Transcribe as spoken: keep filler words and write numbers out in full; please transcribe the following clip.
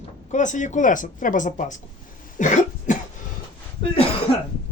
Колеса є колеса, треба запаску.